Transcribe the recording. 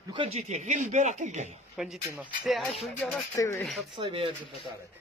لو كان جيتي غير البارح تلقاها. كان جيتي نص ساعة شوية راك. تصيب يا الجبة تاعك.